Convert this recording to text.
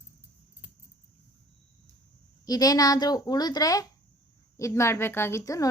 ಇದೇನಾದರೂ ಉಳಿದ್ರೆ ಇದು ಮಾಡಬೇಕಾಗಿತ್ತು.